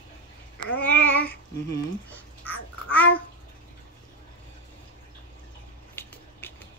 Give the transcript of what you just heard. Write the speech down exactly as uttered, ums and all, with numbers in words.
Mm-hmm.